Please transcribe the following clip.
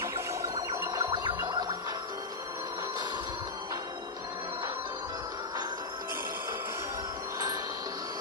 (no speech)